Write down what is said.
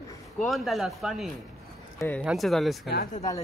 कोण दालास पाणी? ह्यांचं झालंस का?